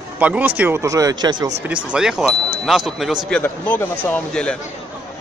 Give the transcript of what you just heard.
Погрузки, вот уже часть велосипедистов заехала. Нас тут на велосипедах много на самом деле.